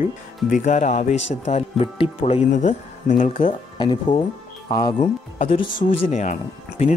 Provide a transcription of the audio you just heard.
വികാര ആവേശത്താൽ വെട്ടിപ്പൊളയുന്നത് നിങ്ങൾക്ക് അനുഭവം ആകും. അതൊരു സൂചനയാണ്. പിന്നീട്.